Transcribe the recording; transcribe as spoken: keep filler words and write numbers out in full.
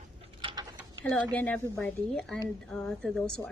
Hello again, everybody, and uh, to those who are